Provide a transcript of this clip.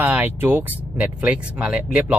Joox Netflix มาเรียบร้